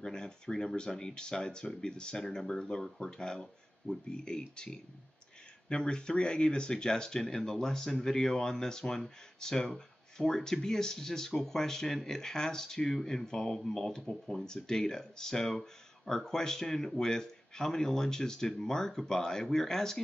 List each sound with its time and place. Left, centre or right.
0.0 s speech: centre